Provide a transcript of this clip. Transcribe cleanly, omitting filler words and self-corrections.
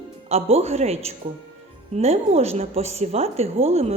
Або гречку. Не можна посівати голими.